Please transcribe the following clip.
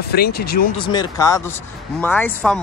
Frente de um dos mercados mais famosos.